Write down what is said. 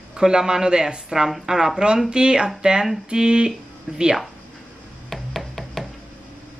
Con la mano destra. Allora, pronti, attenti, via.